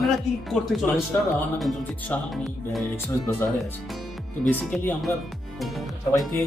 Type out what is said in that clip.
আপনারা কি করতে চলেছেন? নমস্কার, আমার নাম ইন্দ্রজিৎ শাহ, আমি এক্সপ্রেস বাজারে আছি। তো বেসিক্যালি আমরা সবাইকে।